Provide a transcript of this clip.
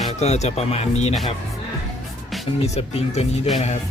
ก็จะประมาณนี้นะครับ มันมีสปริงตัวนี้ด้วยนะครับ